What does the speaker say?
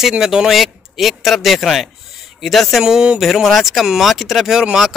में दोनों एक तरफ देख रहे हैं। इधर से मुंह भेरू महाराज का माँ की तरफ है और माँ का।